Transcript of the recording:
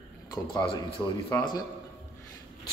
Coat closet, utility closet.